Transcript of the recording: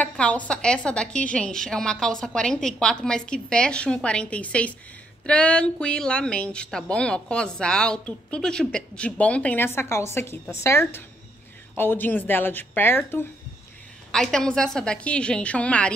Calça, essa daqui, gente, é uma calça 44, mas que veste um 46 tranquilamente, tá bom? Ó, cos alto, tudo de bom tem nessa calça aqui, tá certo? Ó o jeans dela de perto. Aí temos essa daqui, gente, é um